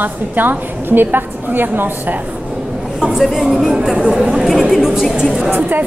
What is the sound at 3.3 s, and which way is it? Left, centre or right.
A woman's voice, centre.